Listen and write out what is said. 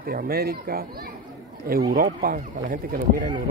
Norteamérica, Europa, a la gente que nos mira en Europa.